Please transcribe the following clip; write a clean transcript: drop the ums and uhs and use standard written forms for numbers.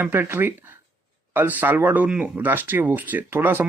Tree અલ સાલ્વાડોરનું રાષ્ટ્રીય વૃક્ષ છે. થોડા સમય.